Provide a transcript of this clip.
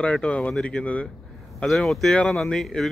ആയിട്ട് വന്നിരിക്കുന്നത്. അതിന് ഒത്തിരിയേറെ നന്ദി.